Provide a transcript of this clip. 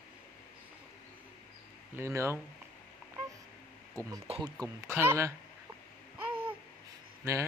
លឺនៅកុំខូចកុំខិលណា។ ណា។